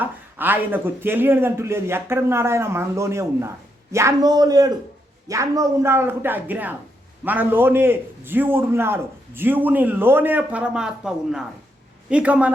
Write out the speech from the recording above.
ఆయనకు తెలియనిదంటూ లేదు. ఎక్కడున్నాడు ఆయన? మనలోనే ఉన్నాడు. యాన్నో లేడు. యాన్నో ఉండాలనుకుంటే అజ్ఞానం. మనలోనే జీవుడున్నాడు, జీవునిలోనే పరమాత్మ ఉన్నాడు. ఇక మన